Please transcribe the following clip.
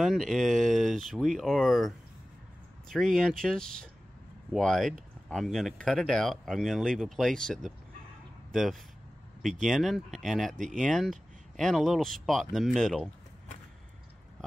Is we are 3 inches wide. I'm going to cut it out. I'm going to leave a place at the beginning and at the end, and a little spot in the middle.